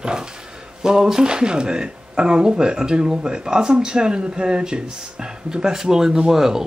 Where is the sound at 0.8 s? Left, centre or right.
Centre.